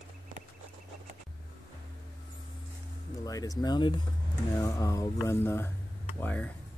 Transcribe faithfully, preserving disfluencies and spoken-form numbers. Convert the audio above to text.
The light is mounted. Now I'll run the wire.